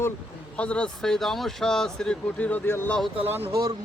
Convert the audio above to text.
হযরত সৈয়দ আহমদ শাহ সিরিকোটি রাদিয়াল্লাহু তাআলা আনহুর।